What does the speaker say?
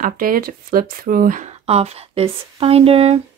Updated flip through of this binder.